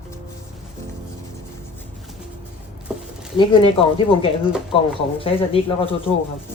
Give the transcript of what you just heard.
นี่คือในกล่องที่ผมแกะคือกล่องของไซส์สติ๊กแล้วก็โทโทครับ